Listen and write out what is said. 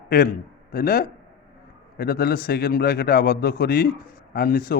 N, তাই না? এটা তাহলে সেকেন্ড ব্র্যাকেটে আবদ্ধ করি, আর নিচে।